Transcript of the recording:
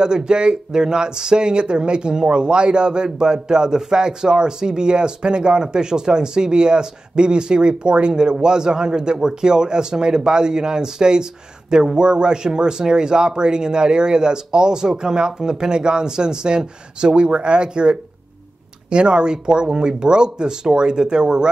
Other day, they're not saying it, they're making more light of it, but the facts are CBS, Pentagon officials telling CBS, BBC reporting that it was 100 that were killed, estimated by the United States. There were Russian mercenaries operating in that area. That's also come out from the Pentagon since then. So we were accurate in our report when we broke the story that there were